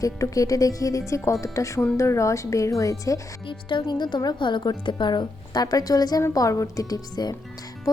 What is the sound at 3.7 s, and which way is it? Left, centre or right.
A woman's voice, left.